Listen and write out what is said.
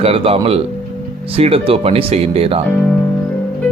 கருதாமல் சீடத்துவ பணி செய்கின்றேனா?